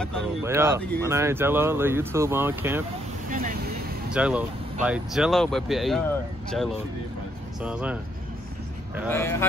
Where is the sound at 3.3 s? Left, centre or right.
Right.